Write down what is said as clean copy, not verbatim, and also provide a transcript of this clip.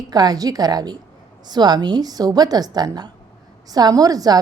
काळजी करावी. स्वामी सोबत असताना सामोर जावे.